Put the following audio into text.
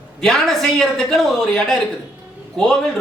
தியானம் செய்யறதுக்குன்னு ஒரு இடம் இருக்குது. கோவில்.